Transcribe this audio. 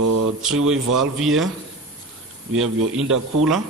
Three-way valve here. We have your intercooler.